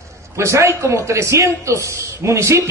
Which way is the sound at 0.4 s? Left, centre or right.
Right.